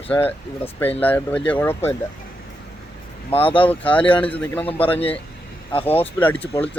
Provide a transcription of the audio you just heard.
പക്ഷേ ഇവിടെ സ്പെയിനിലായതുകൊണ്ട് വലിയ കുഴപ്പമില്ല. മാതാവ് കാല് കാണിച്ച് നിൽക്കണമെന്നും പറഞ്ഞ് ആ ഹോസ്പിറ്റൽ അടിച്ച് പൊളിച്ച.